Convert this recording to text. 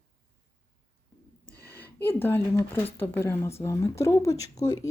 І далі ми просто беремо з вами трубочку.